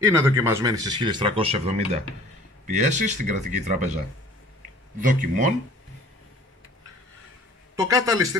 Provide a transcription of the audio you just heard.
Είναι δοκιμασμένη στις 1370 πιέσεις στην Κρατική Τράπεζα Δοκιμών. Το Catalyst.